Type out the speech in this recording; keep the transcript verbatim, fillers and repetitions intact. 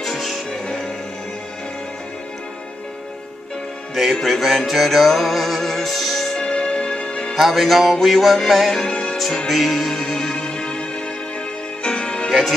To share. They prevented us having all we were meant to be. Yet.